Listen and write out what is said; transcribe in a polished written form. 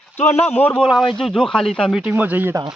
ચોરના મોર બોલાવે છે, જો ખાલી તા મીટિંગમાં જઈએ તા.